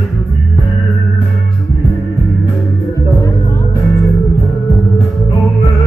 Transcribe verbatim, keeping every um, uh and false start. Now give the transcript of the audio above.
Near to me. Don't let